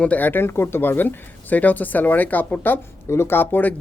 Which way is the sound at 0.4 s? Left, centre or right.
Left.